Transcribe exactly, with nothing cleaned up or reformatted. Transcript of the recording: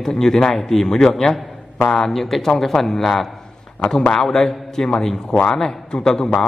Như thế này thì mới được nhé. Và những cái trong cái phần là à, thông báo ở đây trên màn hình khóa này, trung tâm thông báo.